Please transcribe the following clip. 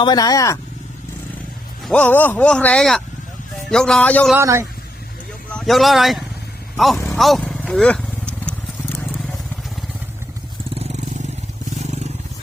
เอาไปไหนอ่ะ โว้โว้โว้แรงอ่ะ ยกล้อยกล้อหน่อย ยกล้อหน่อย เอาเอาเออ